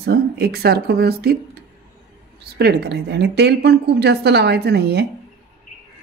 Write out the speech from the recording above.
असं एकसारखं व्यवस्थित स्प्रेड करायचं आणि तेल पण खूप जास्त लावायचं नाही आहे.